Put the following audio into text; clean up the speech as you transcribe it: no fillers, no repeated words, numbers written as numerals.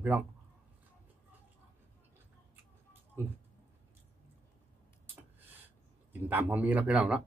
พี่น้อง กินตามความมีนะพี่น้องเนาะ